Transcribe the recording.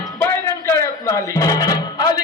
Bye रंकाळ्यात आली आली.